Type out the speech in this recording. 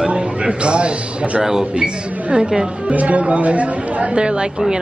Try a little piece. Okay. Let's go, guys. They're liking it.